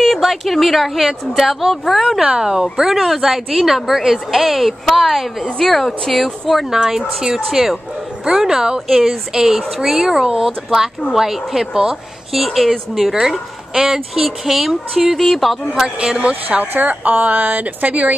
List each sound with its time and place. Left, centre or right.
0.0 s speech: centre
2.2 s speech: centre
2.8 s speech: centre
6.7 s speech: centre
9.3 s speech: centre
12.3 s speech: centre
15.1 s speech: centre
15.7 s speech: centre
16.2 s speech: right
16.7 s speech: right